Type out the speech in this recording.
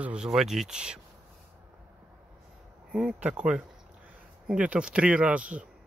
Взводить. Вот такой. Где-то в 3 раза.